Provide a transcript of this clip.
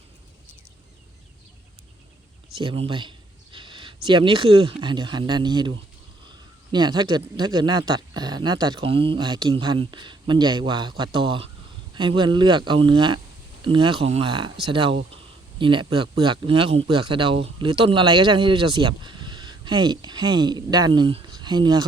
เสียบลงไป เสียบนี้คือเดี๋ยวหันด้านนี้ให้ดู เนี่ยถ้าเกิดหน้าตัดของกิ่งพันธุ์มันใหญ่กว่าตอ ให้เพื่อนเลือกเอาเนื้อของสะเดา นี่แหละเปลือกเนื้อของเปลือกสะเดา หรือต้นอะไรก็ช่างที่เราจะเสียบ ให้ด้านหนึ่งให้เนื้อเขา